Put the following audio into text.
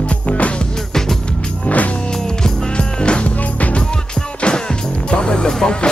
Bumping the funky.